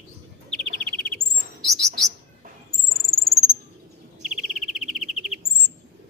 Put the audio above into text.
(no speech)